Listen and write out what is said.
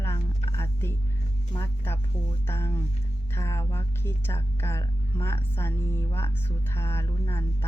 Atimattabhūtaṃ dāvaggicakkamasanīva sudāruṇantaṃ,